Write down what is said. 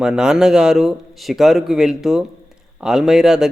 మా నాన్నగారు షికారుకు వెళ్తూ అల్మైరా.